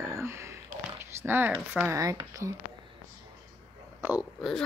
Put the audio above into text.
It's not in front. I can. Oh, there's